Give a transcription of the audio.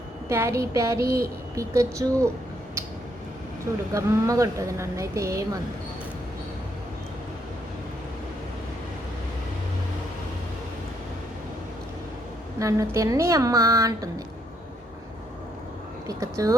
ప్యారీ ప్యారీ Pikachu చూడు గమ్మగా ఉంటుంది. నన్ను అయితే ఏమంది. నన్ను తిన్ని అమ్మా అంటుంది పికచు.